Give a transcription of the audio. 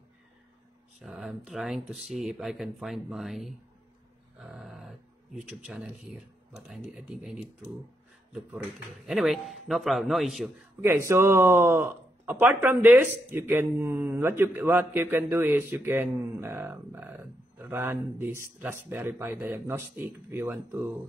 So I'm trying to see if I can find my YouTube channel here, but I think I need to look for it here. Anyway, no problem, no issue. Okay, so apart from this, you can what you can do is you can run this Raspberry Pi diagnostic if you want to.